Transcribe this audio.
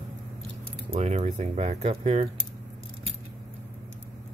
Line everything back up here.